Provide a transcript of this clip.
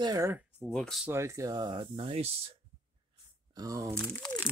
There looks like a nice